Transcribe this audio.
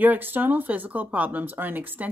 Your external physical problems are an extension